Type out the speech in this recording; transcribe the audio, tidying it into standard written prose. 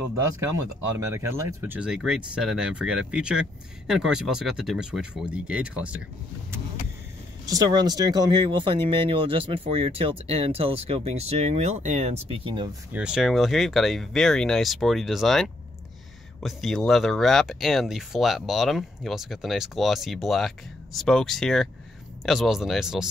It does come with automatic headlights, which is a great set it and forget it feature. And of course, you've also got the dimmer switch for the gauge cluster. Just over on the steering column here, you will find the manual adjustment for your tilt and telescoping steering wheel. And speaking of your steering wheel here, you've got a very nice sporty design with the leather wrap and the flat bottom. You've also got the nice glossy black spokes here, as well as the nice little